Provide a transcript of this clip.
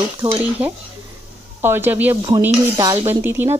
लुप्त हो रही है। और जब ये भुनी हुई दाल बनती थी ना,